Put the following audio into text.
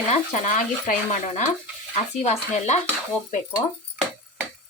ಚೆನ್ನಾಗಿ ಫ್ರೈ ಮಾಡೋಣ, ಹಸಿ ವಾಸನೆ ಎಲ್ಲ ಹೋಗಬೇಕು.